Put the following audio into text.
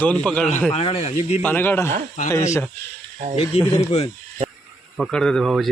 दोन पकडला. पानाकाडा एक गेली. पानाकाडा आयुष्य. एक गेली तरी पण. पकडतात भाऊजी.